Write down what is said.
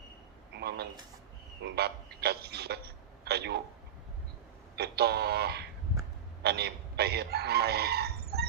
เมื่อมันบัตรก็เบิดอายุ ไปต่อ อันนี้ไปเฮ็ดใหม่